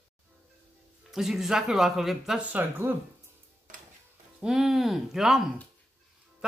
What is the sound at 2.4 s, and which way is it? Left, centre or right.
Speech, right.